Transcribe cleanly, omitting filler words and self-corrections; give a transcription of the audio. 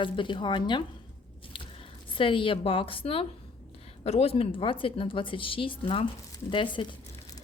Зберігання. Серія Баксна. Розмір 20 на 26 на 10.